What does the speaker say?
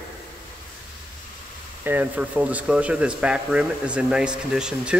And for full disclosure, this back rim is in nice condition too.